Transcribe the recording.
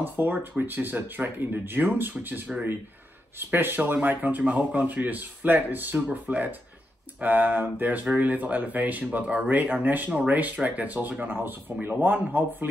Zandvoort, which is a track in the dunes, which is very special in my country. My whole country is flat, it's super flat. There's very little elevation, but our national racetrack that's also going to host the Formula One, hopefully.